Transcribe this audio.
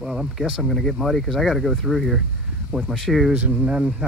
Well, I guess I'm going to get muddy because I got to go through here with my shoes, and then